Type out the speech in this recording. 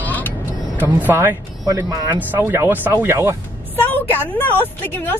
咁快？喂，你慢收油啊，收油啊！收緊啦！你見唔到？